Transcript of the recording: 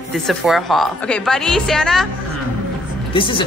The Sephora haul. Okay, buddy, Santa. This is a